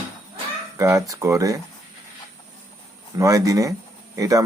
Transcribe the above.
কাজ করে 9 দিনে। এটা।